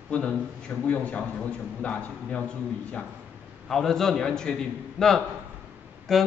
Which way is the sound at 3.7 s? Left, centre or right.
Centre.